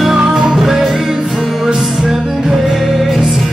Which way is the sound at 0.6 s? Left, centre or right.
Centre.